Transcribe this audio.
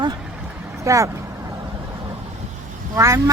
แซ่บ หวาน